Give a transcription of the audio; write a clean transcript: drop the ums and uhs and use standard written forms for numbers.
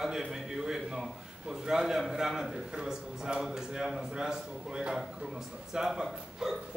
I ujedno pozdravljam ravnatelj Hrvatskog zavoda za javno zdravstvo, kolega Krunoslav Capak.